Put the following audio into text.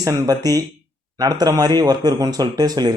பற்றி நடத்துகிற மாதிரி ஒர்க் இருக்கும்னு சொல்லிட்டு சொல்லியிருக்காங்க.